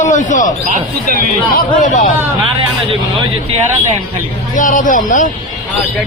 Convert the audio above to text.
লইছ? না করে বা। না রে, আনা যাবে না, ওই যে চেহারা দেখেন খালি। চেহারা দেন না।